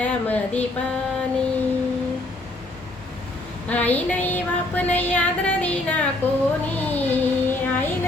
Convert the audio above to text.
मधी पाणी. आई नाही बाप नाही आदर देना कोणी, आई.